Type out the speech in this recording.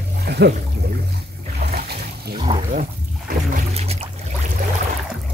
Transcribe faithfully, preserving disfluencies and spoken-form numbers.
Lửa.